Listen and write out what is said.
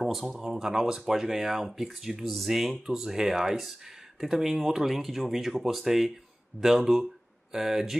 Promoção que tá rolando no canal, você pode ganhar um Pix de R$ 200. Tem também outro link de um vídeo que eu postei dando dicas.